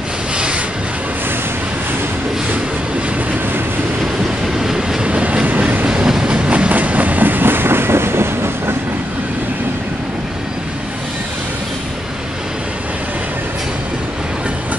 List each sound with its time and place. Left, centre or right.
4.6 s train: centre
5.0 s train: right
5.9 s train: centre
6.7 s train: right